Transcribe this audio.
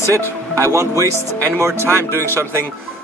That's it. I won't waste any more time doing something.